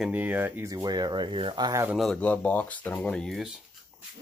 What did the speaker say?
The easy way out right here. I have another glove box that I'm going to use.